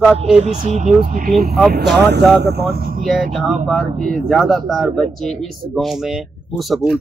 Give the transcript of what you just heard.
वक्त ABC news की team अब वहां जाकर पहुंच चुकी है जहां पर कि ज़्यादातर बच्चे इस गांव में वो स्कूल।